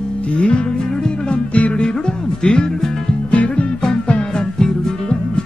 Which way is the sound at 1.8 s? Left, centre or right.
Left.